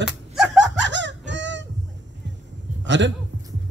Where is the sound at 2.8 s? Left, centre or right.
Right.